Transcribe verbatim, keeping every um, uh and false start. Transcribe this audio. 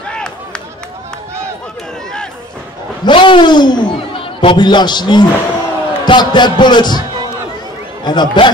No! Bobby Lashley ducked that bullet. And a back.